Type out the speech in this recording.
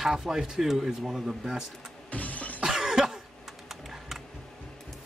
Half-Life 2 is one of the best.